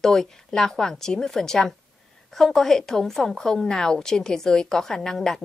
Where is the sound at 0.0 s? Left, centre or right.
Centre.